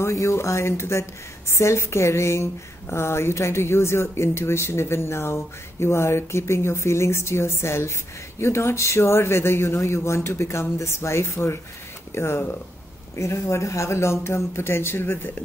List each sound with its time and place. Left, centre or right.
0.0 s speech: left